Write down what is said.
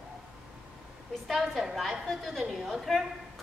We start with a rifle to the New Yorker.